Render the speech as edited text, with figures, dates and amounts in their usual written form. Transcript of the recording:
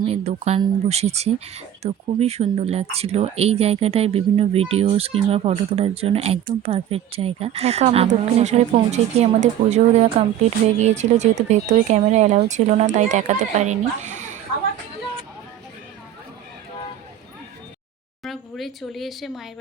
দোকান বসেছে, তো খুবই সুন্দর লাগছিল। এই জায়গাটায় বিভিন্ন ভিডিওস কিংবা ফটো তোলার জন্য একদম পারফেক্ট জায়গা। দেখো, আমরা দক্ষিণেশ্বরে পৌঁছে গিয়ে আমাদের পুজোও দেওয়া কমপ্লিট হয়ে গিয়েছিল। যেহেতু ভেতরে ক্যামেরা অ্যালাউ ছিল না, তাই দেখাতে পারিনি। আমরা ঘুরে চলে এসে মায়ের।